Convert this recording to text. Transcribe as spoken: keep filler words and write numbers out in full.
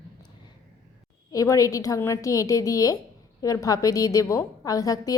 এবার এটি ঢাকনাটি এঁটে দিয়ে এবার ভাপে দিয়ে দেবো। আগে থাকতেই।